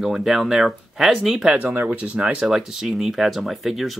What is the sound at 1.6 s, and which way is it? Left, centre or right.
Speech, right.